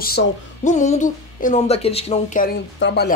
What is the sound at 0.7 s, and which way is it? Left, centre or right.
Speech, left.